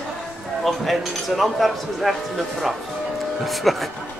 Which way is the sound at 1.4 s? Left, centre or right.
Centre.